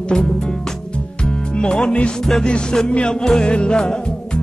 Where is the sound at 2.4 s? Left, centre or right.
Centre.